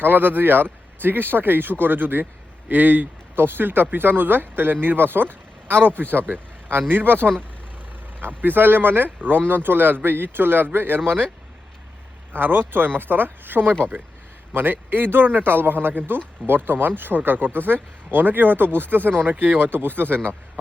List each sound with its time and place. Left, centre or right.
0.0 s a man's voice: right
3.3 s a man's voice: right
12.3 s a man's voice: right
19.5 s a man's voice: right